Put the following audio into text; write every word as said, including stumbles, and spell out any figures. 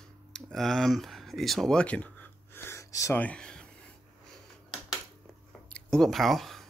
Um, it's not working. So I've got power.